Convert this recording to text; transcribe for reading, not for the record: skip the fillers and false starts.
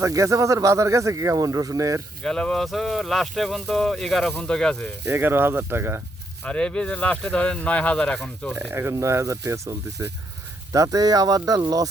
গেছে বছর বাজার গেছে কি কেমন রসুনের? গেল বছর লাস্টে পর্যন্ত 11 পর্যন্ত গেছে। 11,000 টাকা। আর এই লাস্টে ধরেন 9,000 এখন চলছে। এখন 9,000 টাকা চলতেছে। তাতে আবারটা লস।